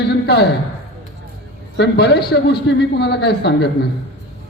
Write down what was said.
काय आहे, कारण बऱ्याचशा गोष्टी मी कुणाला काही सांगत नाही.